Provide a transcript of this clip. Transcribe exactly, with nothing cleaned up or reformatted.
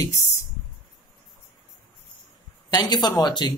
Six. Thank you for watching.